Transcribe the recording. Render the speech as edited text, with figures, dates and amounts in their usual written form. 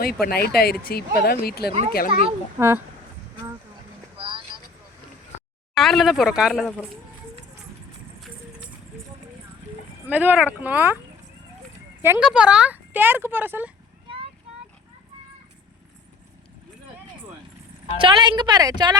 இப்போ நைட் ஆயிருச்சு. இப்போ தான் வீட்டில இருந்து கிளம்பியிருக்கோம். காரில் தான் போகிறோம், காரில் தான் போகிறோம். மெதுவாக நடக்கணும். எங்கே போகிறோம்? தேருக்கு போகிறோம் சொல்லு. சோலா இங்கே பாரு சோலா.